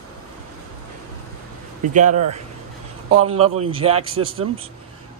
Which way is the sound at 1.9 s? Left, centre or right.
Centre.